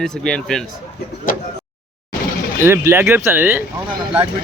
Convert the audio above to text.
Friends, ఇది black grapes అనేది. అవునా, బ్లాక్.